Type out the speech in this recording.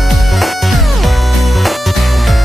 (no speech)